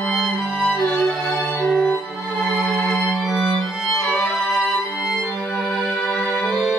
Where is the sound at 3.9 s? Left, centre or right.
Centre.